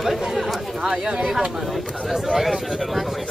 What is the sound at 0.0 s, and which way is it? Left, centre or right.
Chatter, centre.